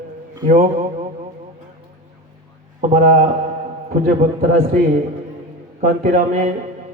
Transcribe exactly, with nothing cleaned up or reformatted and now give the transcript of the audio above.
યોગ અમારા પૂજ્ય ભક્તરા શ્રી કાંતિરામે.